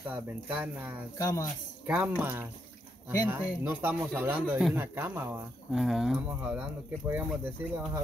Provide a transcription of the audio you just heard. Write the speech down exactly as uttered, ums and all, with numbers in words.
Ventanas, camas, camas. Ajá. Gente. No estamos hablando de una cama, va. Ajá. Estamos hablando, ¿qué podríamos decir? Vamos a